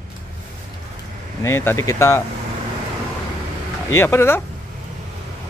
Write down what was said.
Ini tadi kita, iya apa tuh?